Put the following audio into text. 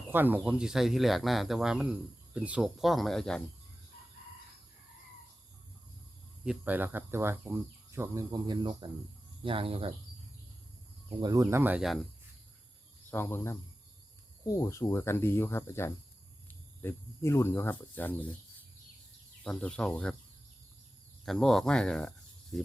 ควันของผมสิใส่ที่แรกนะแต่ว่ามันเป็นโศกพ้องไหมอาจารย์ ยึดไปแล้วครับ แต่ว่าผมช่วงหนึงผมเห็นนกกันย่างอยู่ครับ ผมก็รุ่นน้ำอาจารย์ ซองเบิ่งน้ำ คู่สู้กันดีอยู่ครับ อาจารย์ ได้มีรุ่นอยู่ครับ อาจารย์มื้อนี้ ตอนเช้าๆครับ กันบ่ออกมาก็สิ